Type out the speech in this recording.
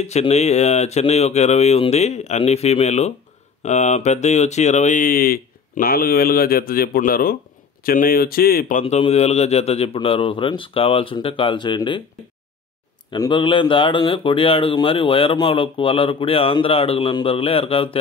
చిన్నవి ఒక 20 ఉంది, అన్ని ఫీమేలు. పెద్దవి వచ్చి 24,000గా జత చెప్పుండారు. చిన్నవి వచ్చి 19,000గా జత చెప్పుండారు. ఫ్రెండ్స్, కావాల్సి ఉంటే కాల్ చేయండి. நண்பர்களே, இந்த ஆடுங்க கொடி ஆடுங்க மாதிரி உயரமாக வளரக்கூடிய ஆந்திரா ஆடுகள் நண்பர்களே. யாருக்காவது.